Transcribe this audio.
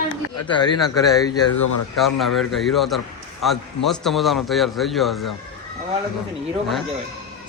અત્યારે હરીના ઘરે આવી ગયા છે. અમારા કારના વેડ હીરો અત્યારે આજ મસ્ત મજાનો તૈયાર થઈ ગયો હશે. હીરો પણ કહેવાય.